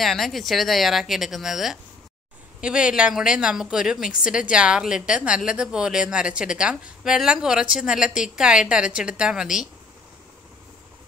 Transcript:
ആണ് കിച്ചടി തയ്യാറാക്കിയെടുക്കുന്നത്. ഇവയെല്ലാം കൂടെ നമുക്കൊരു മിക്സ്ഡ് ജാറിലിട്ട് നല്ലതുപോലെ ഒന്ന് അരച്ചെടുക്കാം. വെള്ളം കുറച്ച് നല്ല തിക്കായിട്ട് അരച്ചെടുത്താൽ മതി.